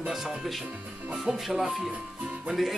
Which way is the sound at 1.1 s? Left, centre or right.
Centre.